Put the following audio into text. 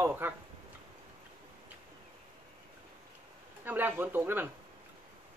คัก ยามแลงฝนตกเลยมัน